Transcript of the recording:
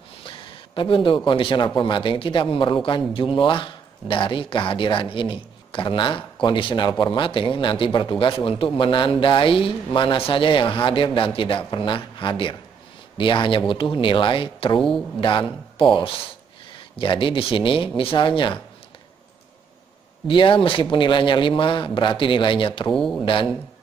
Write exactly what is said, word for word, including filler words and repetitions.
Tapi untuk conditional formatting tidak memerlukan jumlah dari kehadiran ini. Karena conditional formatting nanti bertugas untuk menandai mana saja yang hadir dan tidak pernah hadir. Dia hanya butuh nilai true dan false. Jadi di sini misalnya dia meskipun nilainya lima berarti nilainya true dan.